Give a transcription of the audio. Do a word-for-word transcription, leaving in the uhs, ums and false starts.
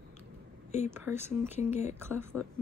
A person can get cleft lip.